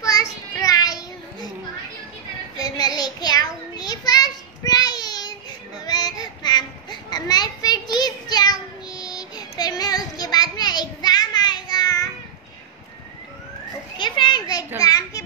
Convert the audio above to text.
First prize. फिर मैं लेके आऊंगी फर्स्ट प्राइज, मैं फिर जीत जाऊंगी। फिर मैं उसके बाद में एग्जाम आएगा। Okay friends, exam के।